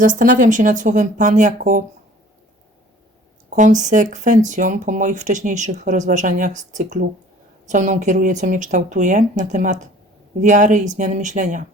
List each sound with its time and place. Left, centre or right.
0.0 s speech: right
3.5 s speech: right